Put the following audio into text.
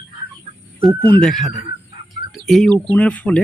উকুন দেখা দেয়। তো এই উকুনের ফলে।